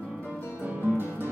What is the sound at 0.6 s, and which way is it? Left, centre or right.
Music, right.